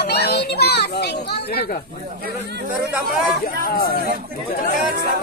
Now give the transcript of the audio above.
Ini, Bos, senggol. Terutama mengucapkan.